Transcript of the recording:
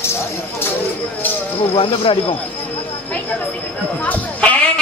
இப்போ வந்த அப்புறம் அடிப்போம்.